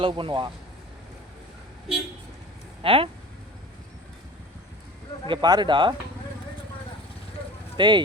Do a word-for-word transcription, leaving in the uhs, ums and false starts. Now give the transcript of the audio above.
Love பண்ணுவான்? ஆ, இங்கே பாருடா டேய்.